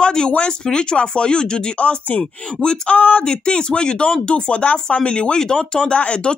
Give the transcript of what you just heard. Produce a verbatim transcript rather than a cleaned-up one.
Everybody went spiritual for you, Judy Austin, with all the things wey you don do for that family, wey you don turn that Edo.